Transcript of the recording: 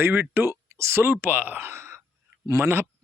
ದಯವಿಟ್ಟು ಸ್ವಲ್ಪ ಮನಃ.